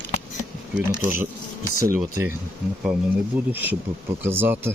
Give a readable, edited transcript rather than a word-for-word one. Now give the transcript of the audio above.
Відповідно, теж посилювати їх, напевно, не буду, щоб показати.